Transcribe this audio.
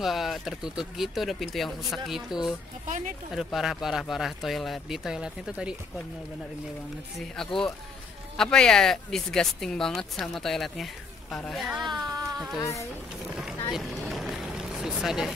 Nggak tertutup gitu, ada pintu yang rusak gitu. Apaan itu? Aduh, parah parah parah toilet. Di toiletnya tuh tadi benar-benar ini banget sih. Aku apa ya, disgusting banget sama toiletnya. Parah. Itu. Jadi, susah deh.